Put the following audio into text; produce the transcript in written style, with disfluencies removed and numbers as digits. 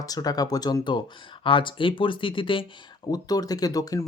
700 টাকা পর্যন্ত। আজ এই পরিস্থিতিতে উত্তর থেকে দক্ষিণ।